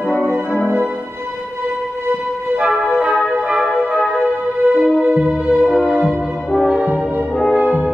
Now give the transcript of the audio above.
(no speech)